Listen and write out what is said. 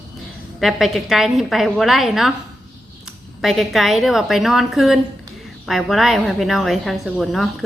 แต่ไปไกลๆนี่ไปบ่ได้เนาะ ไปไกลๆหรือว่าไปนอนคืน ไปบ่ได้พ่อพี่น้องเอ้ยทางสบุญเนาะ.